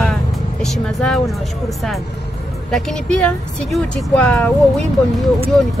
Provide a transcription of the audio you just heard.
Heshima zao na washukuru sana. Lakini pia sijuti kwa huo wimbo ndio.